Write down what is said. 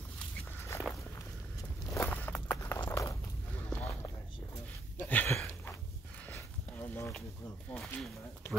I wouldn't walk on that shit though. I don't know if it's gonna fall through or not.